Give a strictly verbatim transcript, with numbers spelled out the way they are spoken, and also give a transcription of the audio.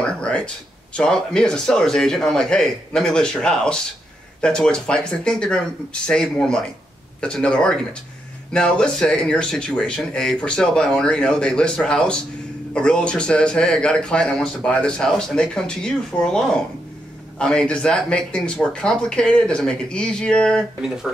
Right? So I'm, me as a seller's agent, I'm like, hey, let me list your house. That's always a fight because I think they're gonna save more money. That's another argument. Now, let's say in your situation, a for sale by owner, you know, they list their house. A realtor says, hey, I got a client that wants to buy this house, and they come to you for a loan. I mean, does that make things more complicated? Does it make it easier? I mean, the first.